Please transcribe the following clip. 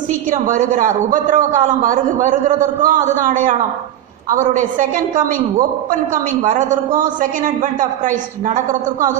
சீக்கிரம் வருகிறார். உபத்திரவ காலம் வருகிறதற்கும் அதுதான் அடையாளம். அவருடைய second coming, open coming வர்றதற்கும், second advent of Christ நடக்கிறதுக்கும் அது.